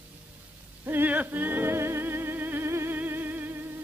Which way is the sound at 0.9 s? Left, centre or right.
Right.